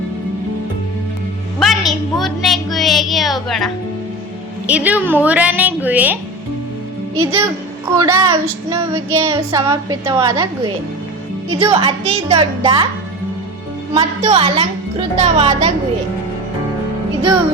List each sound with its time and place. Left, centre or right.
1.5 s a woman's voice: centre
7.3 s a woman's voice: centre
9.0 s child singing: right
9.5 s a woman's voice: centre
13.9 s a woman's voice: centre